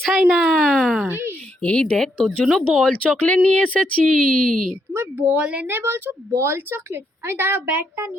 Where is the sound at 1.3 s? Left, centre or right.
Left.